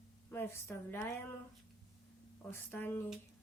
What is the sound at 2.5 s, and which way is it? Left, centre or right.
Speech, centre.